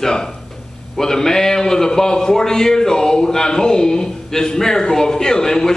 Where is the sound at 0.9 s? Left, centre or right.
Centre.